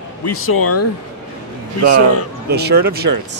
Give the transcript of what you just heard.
We saw the shirt of shirts.